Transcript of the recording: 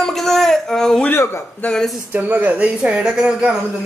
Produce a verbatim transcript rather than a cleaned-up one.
നമുക്കിത് ഊരി വെക്കാം. ഇതങ്ങനെ സിസ്റ്റം ഒക്കെ ഈ സൈഡൊക്കെ നമുക്ക് കാണാൻ പറ്റും.